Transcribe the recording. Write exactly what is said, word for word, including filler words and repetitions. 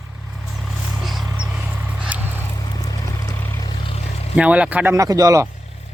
ત્યાં ઓલા ખાડામાં નાખી દો. હાલો.